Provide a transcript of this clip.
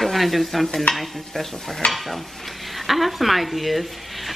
I want to do something nice and special for her, so I have some ideas.